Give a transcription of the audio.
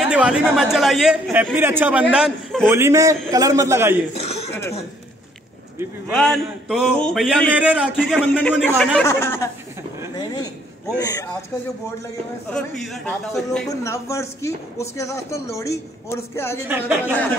दिवाली में मत जलाइए, हैप्पी रक्षाबंधन, होली में कलर मत लगाइए। तो भैया मेरे राखी के बंधन को निभाना। नहीं, वो आजकल जो बोर्ड लगे हुए हैं आप सब लोगों को नव वर्ष की, उसके साथ तो लोहड़ी और उसके आगे जो आने वाला है।